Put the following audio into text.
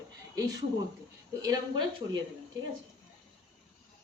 এই সুগন্ধি। তো এরকম করে ছড়িয়ে দেবেন, ঠিক আছে?